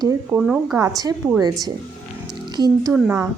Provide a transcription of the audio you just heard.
কোনো গাছে পড়েছে, কিন্তু না।